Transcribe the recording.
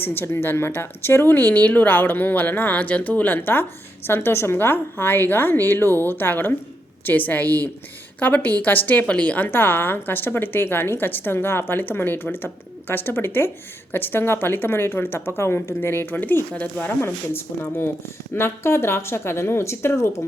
అనమాట. చెరువుని నీళ్లు రావడము వలన జంతువులంతా సంతోషంగా హాయిగా నీళ్లు తాగడం చేశాయి. కాబట్టి కష్టే ఫలి, అంతా కష్టపడితే కానీ ఖచ్చితంగా ఫలితం అనేటువంటి కష్టపడితే ఖచ్చితంగా ఫలితం అనేటువంటి తప్పక ఉంటుంది అనేటువంటిది ఈ కథ ద్వారా మనం తెలుసుకున్నాము. నక్క ద్రాక్ష కథను చిత్రరూపం.